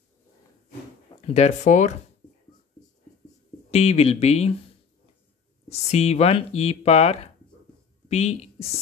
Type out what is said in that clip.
Therefore, T will be C1 e power p.